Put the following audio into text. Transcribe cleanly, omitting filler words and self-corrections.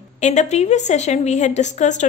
In the previous session, we had discussed